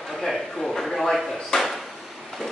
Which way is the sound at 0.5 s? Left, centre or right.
Centre.